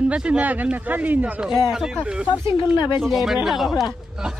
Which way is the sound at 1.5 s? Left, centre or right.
Centre.